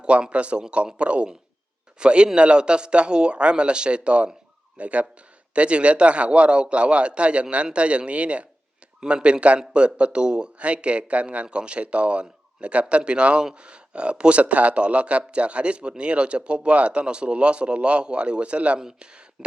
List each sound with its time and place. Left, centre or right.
0.0 s speech: right
18.8 s speech: centre